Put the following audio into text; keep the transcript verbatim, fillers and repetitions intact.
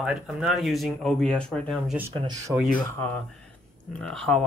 I, I'm not using O B S right now. I'm just gonna show you how, how.